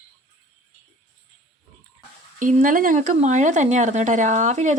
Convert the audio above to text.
ഇന്നലെ ഞങ്ങൾക്ക് മഴ തന്നെയായിരുന്നു കേട്ടോ. രാവിലെ.